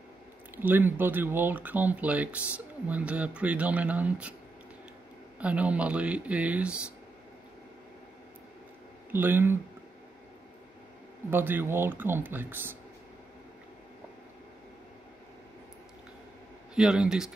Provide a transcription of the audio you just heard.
Limb body wall complex when the predominant anomaly is limb body wall complex. Here in this